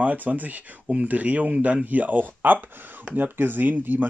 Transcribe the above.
20 Umdrehungen dann hier auch ab. Und ihr habt gesehen, die